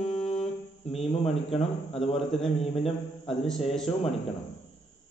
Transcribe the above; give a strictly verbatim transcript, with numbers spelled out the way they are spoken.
മീമ് മണിക്കണം, അതുപോലെ തന്നെ മീമിന്റെ അതിന് ശേഷവും മണിക്കണം.